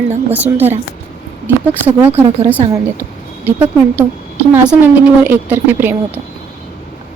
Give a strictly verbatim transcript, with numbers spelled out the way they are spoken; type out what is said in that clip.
वसुंधरा दीपक सगळं खरं खरं सांगून देतो. दीपक म्हणतो की माझं नंदिनीवर एकतर्फी प्रेम होतं.